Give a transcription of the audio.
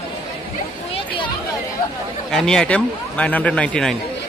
Any item 999.